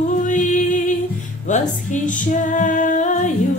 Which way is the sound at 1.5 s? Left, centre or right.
Left.